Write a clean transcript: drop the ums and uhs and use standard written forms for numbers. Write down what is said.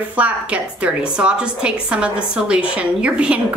Flap gets dirty. So I'll just take some of the solution. You're being